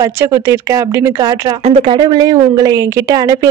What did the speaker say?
பச்சை குத்திருக்கேன் அப்படின்னு காட்டுறான். அந்த கடவுளே உங்களை என்கிட்ட அனுப்பி.